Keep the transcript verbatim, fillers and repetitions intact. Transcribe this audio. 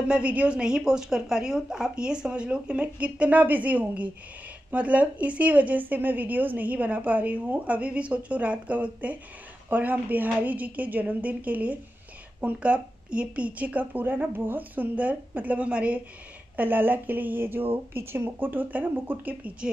मैं वीडियोस नहीं पोस्ट कर पा रही हूँ तो आप ये समझ लो कि मैं कितना बिज़ी होंगी, मतलब इसी वजह से मैं वीडियोस नहीं बना पा रही हूँ। अभी भी सोचो रात का वक्त है और हम बिहारी जी के जन्मदिन के लिए उनका ये पीछे का पूरा ना बहुत सुंदर, मतलब हमारे लाला के लिए ये जो पीछे मुकुट होता है ना, मुकुट के पीछे।